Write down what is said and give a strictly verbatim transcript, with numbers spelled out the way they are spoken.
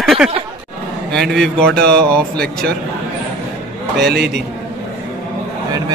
And we got a off lecture पहले ही दिन। And.